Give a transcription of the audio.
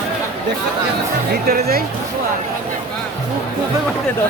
ভিতরে যাই।